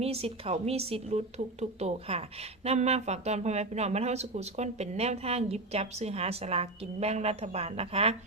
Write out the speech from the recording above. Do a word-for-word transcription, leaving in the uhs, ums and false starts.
มีสิทธิ์เขามีสิทธิ์หลุดทุกทุกโตค่ะนำมาฝากตอนพ่อแม่พี่น้องบรรเทาสุขุสุขคนเป็นแนวทางหยิบจับซื้อหาสลากกินแบ่งรัฐบาลนะคะ